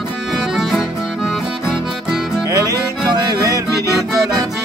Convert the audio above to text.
Qué lindo es ver viniendo la